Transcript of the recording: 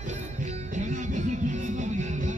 (no speech)